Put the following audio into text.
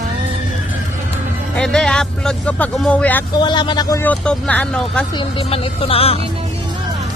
Eh di, upload ko pag umuwi ako. Wala man ako YouTube na ano kasi hindi man ito na. Linaw-linaw ah.